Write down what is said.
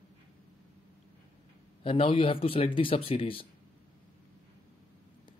And now you have to select the sub-series.